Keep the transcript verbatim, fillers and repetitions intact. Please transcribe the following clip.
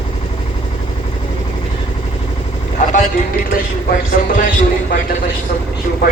आता दिंडीतला शिवपाठ संपला, शिवलिंग पाटलाचा शिवपाठ.